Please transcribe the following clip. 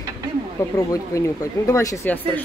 Немає. Попробовать понюхать. Ну, давай сейчас я спрошу.